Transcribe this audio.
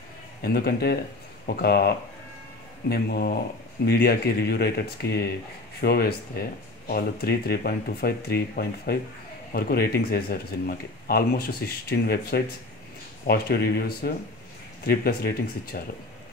ఎందుకంటే ఒక మేము మీడియాకి, రివ్యూ రైటర్స్కి షో వేస్తే వాళ్ళు 3, 3.25, 3.5 వరకు రేటింగ్స్ వేశారు సినిమాకి. Almost 16 websites positive reviews 3+ ratings ఇచ్చారు.